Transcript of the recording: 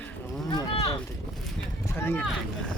어마어마한 사람들이 산행객들입니다.